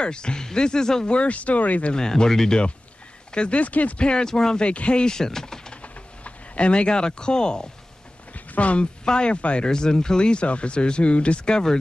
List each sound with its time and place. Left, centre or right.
0.0 s speech: left
1.1 s speech: left
2.0 s speech: centre
3.3 s speech: left
4.0 s speech: left
4.6 s speech: left
5.0 s speech: centre
5.8 s a sound: left
8.3 s a sound: left
9.0 s speech: left
9.7 s speech: centre